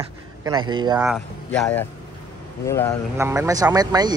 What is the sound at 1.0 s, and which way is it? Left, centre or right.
A man's voice, centre.